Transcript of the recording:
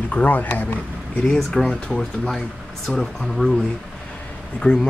The growing habit, it is growing towards the light, sort of unruly. It grew.